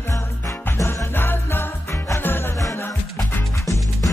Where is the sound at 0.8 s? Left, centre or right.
Left.